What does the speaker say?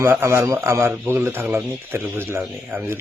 আমার বগলে থাকলাম নি, তাহলে বুঝলাম নি। আমি।